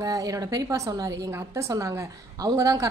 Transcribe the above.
என்னோட பெரியப்பா சொன்னார், எங்கள் அத்தை சொன்னாங்க, அவங்க தான்.